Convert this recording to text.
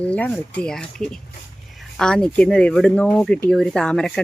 എല്ലാം വൃത്തിയാക്കി. ആ നിൽക്കുന്നത് എവിടുന്നോ കിട്ടിയ ഒരു താമരക്കണ്ണ.